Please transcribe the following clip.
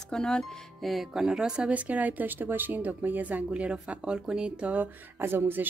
کانال را subscribe داشته باشین، دکمه زنگوله را فعال کنید تا از آموزش.